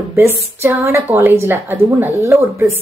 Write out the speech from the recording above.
பெஸ்டான காலேஜ்ல, அதுவும் நல்ல ஒரு